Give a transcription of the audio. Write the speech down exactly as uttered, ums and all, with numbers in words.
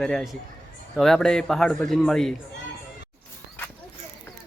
કર્યા છે. તો હવે આપણે પહાડ ઉપર જઈને મળીએ.